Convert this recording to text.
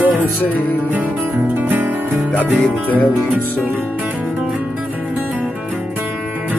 Don't say I didn't tell you so.